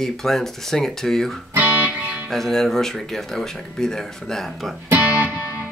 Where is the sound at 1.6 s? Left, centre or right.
Right.